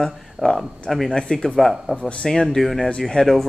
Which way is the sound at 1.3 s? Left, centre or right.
Left.